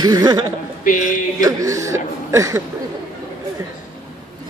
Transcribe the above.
I'm a big.